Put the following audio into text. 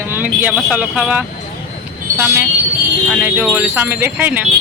Mummy ગયા મસાલો ખાવા સામે, અને જો ઓલી સામે દેખાય ને.